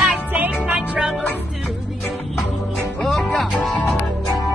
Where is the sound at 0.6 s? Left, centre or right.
Right.